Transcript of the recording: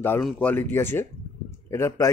দারুণ কোয়ালিটি আছে। এটার প্রাইস।